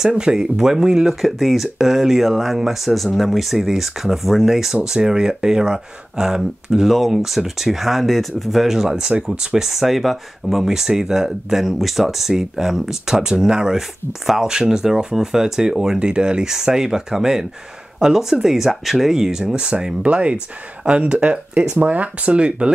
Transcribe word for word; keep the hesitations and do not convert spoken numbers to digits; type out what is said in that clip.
Simply, when we look at these earlier Langmessers and then we see these kind of Renaissance era, era um, long sort of two-handed versions like the so-called Swiss saber, and when we see that, then we start to see um, types of narrow falchion, as they're often referred to, or indeed early saber come in. A lot of these actually are using the same blades, and uh, it's my absolute belief